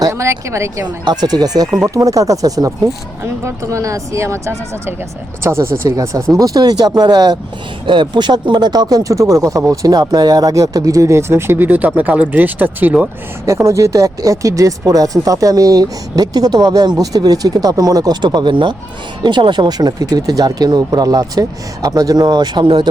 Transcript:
আমার একেবারে কেউ নাই। আচ্ছা ঠিক আছে, এখন বর্তমানে কার কাছে আছেন আপনি? আমি বর্তমানে আছি আমার চাচা চাচির কাছে। চাচা চাচির কাছে আছেন। বুঝতে পেরেছি আপনার পোশাক, মানে কাউকে আমি ছোটো করে কথা বলছি না। আপনার এর আগে একটা ভিডিও নিয়েছিলাম, সেই ভিডিওতে আপনার কালো ড্রেসটা ছিল, এখনও যেহেতু একই ড্রেস পরে আছেন, তাতে আমি ব্যক্তিগতভাবে আমি বুঝতে পেরেছি, কিন্তু আপনি মনে কষ্ট পাবেন না, ইনশাল্লাহ সমস্যা না। পৃথিবীতে যার কেন উপর আল্লাহ আছে, আপনার জন্য সামনে হয়তো।